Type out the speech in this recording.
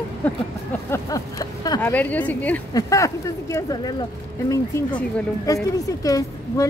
A ver, yo sí quiero. Tú sí quieres olerlo. En 25. Sí, huele un Es que dice que huele.